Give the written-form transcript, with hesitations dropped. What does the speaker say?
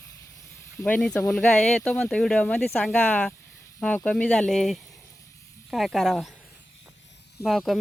बहिणीचा मुलगा आहे, तो म्हणतो व्हिडिओमध्ये सांगा भाव कमी झाले, काय करावं, भाव कमी.